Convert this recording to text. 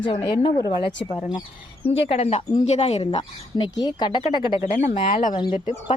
என்ன ஒரு வளர்ச்சி பாருங்கள். இங்கே கிடந்தா, இங்கே தான் இருந்தான். இன்னைக்கு கட கட கட கடன்னு மேலே வந்துட்டு.